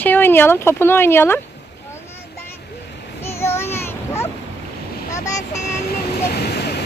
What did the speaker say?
Şey oynayalım, topunu oynayalım. Olmaz, ben siz oynayın top. Baba sen annemle.